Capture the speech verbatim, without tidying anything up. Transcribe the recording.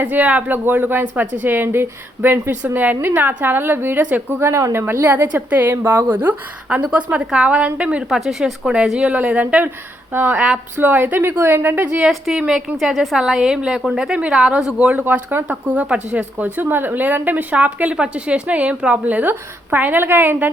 అజియో యాప్లో gold coins purchase చేయండి, benefits ఉన్నాయని నా ఛానల్లో వీడియోస్ ఎక్కువగానే ఉన్నాయి. మళ్ళీ అదే చెప్తే ఏం బాగోదు. అందుకోసం అది కావాలంటే మీరు పర్చేస్ చేసుకోండి అజియోలో, లేదంటే యాప్స్లో అయితే మీకు ఏంటంటే GST, making charges అలా ఏం లేకుండా అయితే మీరు ఆ రోజు గోల్డ్ కాస్ట్ కన్నా తక్కువగా పర్చేస్ చేసుకోవచ్చు. మరి లేదంటే మీ షాప్కి వెళ్ళి పర్చేస్ చేసినా ఏం ప్రాబ్లం లేదు. ఫైనల్గా ఏంటంటే.